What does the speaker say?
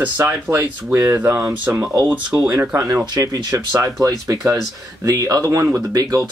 The side plates with some old school Intercontinental Championship side plates, because the other one with the big gold